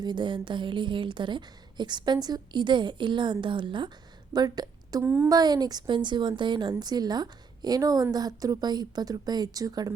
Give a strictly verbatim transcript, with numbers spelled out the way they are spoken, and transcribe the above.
ಇದೆ ಅಂತ ಹೇಳಿ ಹೇಳ್ತಾರೆ. ಎಕ್ಸ್ಪೆನ್ಸಿವ್ ಇದೆ, ಇಲ್ಲ ಅಂತ ಅಲ್ಲ, ಬಟ್ ತುಂಬ ಏನು ಎಕ್ಸ್ಪೆನ್ಸಿವ್ ಅಂತ ಏನು ಅನಿಸಿಲ್ಲ. ಏನೋ ಒಂದು ಹತ್ತು ರೂಪಾಯಿ ಇಪ್ಪತ್ತು ರೂಪಾಯಿ ಹೆಚ್ಚು ಕಡಿಮೆ.